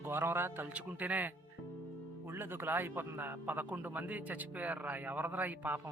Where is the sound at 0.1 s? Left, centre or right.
Right.